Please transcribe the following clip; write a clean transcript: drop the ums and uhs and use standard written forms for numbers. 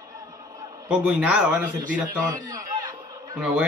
Poco y nada van a servir hasta ahora. Una buena.